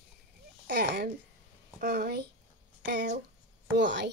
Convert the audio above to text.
M I L Y.